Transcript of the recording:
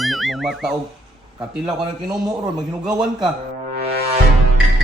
Mong mata og katilaw ka ng kinumo ron, maghinugawan ka.